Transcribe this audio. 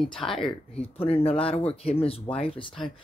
Tired. He's putting in a lot of work. Him, his wife, it's time.